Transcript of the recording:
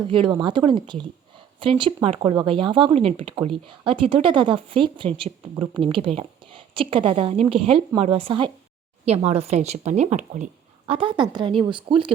ಹೇಳುವ ಮಾತುಗಳನ್ನು ಕೇಳಿ. ಫ್ರೆಂಡ್ಶಿಪ್ ಮಾಡ್ಕೊಳ್ಳುವಾಗ ಯಾವಾಗಲೂ ನೆನಪಿಟ್ಕೊಳ್ಳಿ, ಅತಿ ದೊಡ್ಡದಾದ fake friendship group ನಿಮಗೆ ಬೇಡ. ಚಿಕ್ಕದಾದ ನಿಮಗೆ ಹೆಲ್ಪ್ ಮಾಡುವ, ಸಹಾಯ ಮಾಡೋ ಫ್ರೆಂಡ್ಶಿಪ್ಪನ್ನೇ ಮಾಡ್ಕೊಳ್ಳಿ. ಅದಾದ ನಂತರ ನೀವು ಸ್ಕೂಲ್ಗೆ.